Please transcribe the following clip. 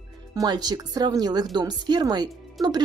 Мальчик сравнил их дом с фермой, но